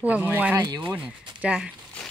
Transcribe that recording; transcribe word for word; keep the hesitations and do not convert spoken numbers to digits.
พวกมวน ไข่อยู่นี่ จ้ะ